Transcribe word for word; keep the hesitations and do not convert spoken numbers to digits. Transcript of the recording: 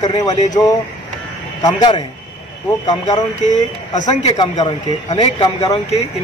करने वाले जो कामगार हैं, वो कामगारों के, असंख्य कामगारों के, अनेक कामगारों के।